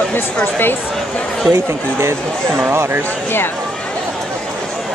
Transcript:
Missed first base? They think he did. It's the Marauders. Yeah.